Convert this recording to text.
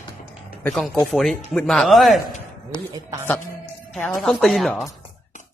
ไปกล้อง GoPro นี่มืดมาก เฮ้ย ไอ้ตัง สัตว์ ต้นตีนเหรอ?